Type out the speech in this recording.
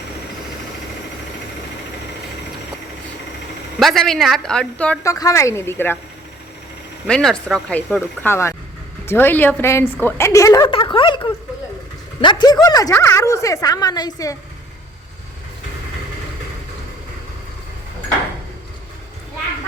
બસ આવીને હાથ અડતો અડતો ખવાય નહીં દીકરા, મેનર્સ રખાય થોડુંક ખાવાનું. જોઈ લ્યો ફ્રેન્ડ્સ, કો એ ડેલો તા ખોલ, નથી ખોલો, જા હારું છે, સામાન હશે.